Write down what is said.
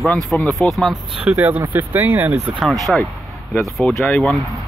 Runs from the 4th month 2015 and is the current shape. It has a 4J 1.